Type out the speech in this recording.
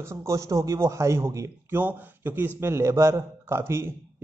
Cost होगी वो high होगी। क्यों? क्योंकि इसमें लेबर काफ़ी।